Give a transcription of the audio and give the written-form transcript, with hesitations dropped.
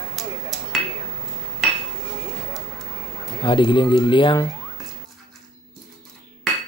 Digiliang-giliang.